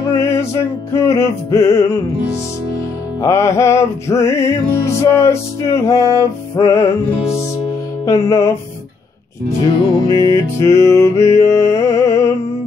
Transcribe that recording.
Memories and could have beens. I have dreams, I still have friends, enough to do me till the end.